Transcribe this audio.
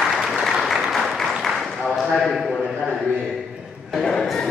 Hawataki kuonekana nywele.